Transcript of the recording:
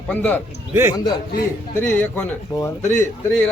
15 15 20 30 એકોને 30 30.